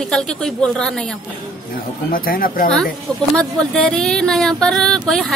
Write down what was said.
निकल के कोई बोल रहा नहीं यहाँ पर। हुकूमत है ना प्राइवेट। हुकूमत बोल दे रही ना यहाँ पर कोई।